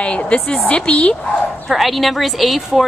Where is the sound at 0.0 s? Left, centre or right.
Left.